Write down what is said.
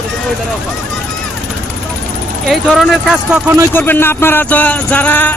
এই ধরনের কাজ কখনোই করবেন না আপনারা যারা।